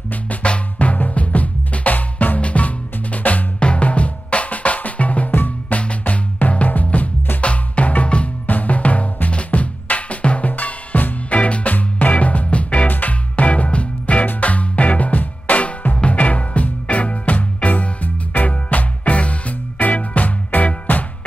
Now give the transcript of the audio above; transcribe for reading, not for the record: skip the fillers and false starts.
(no speech)